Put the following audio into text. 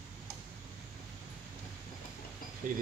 See